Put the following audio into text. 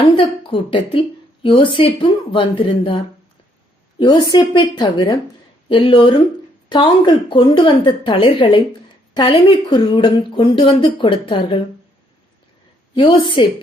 அந்த கூட்டத்தில் யோசேப்பும் வந்திருந்தார். யோசேப்பை தவிர எல்லோரும் தாங்கள் கொண்டு வந்த தளிர்களை தலைமை குருவிடம் கொண்டு வந்து கொடுத்தார்கள். யோசேப்பு.